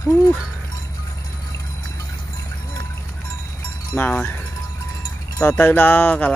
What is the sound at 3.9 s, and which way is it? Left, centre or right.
Cowbell, left.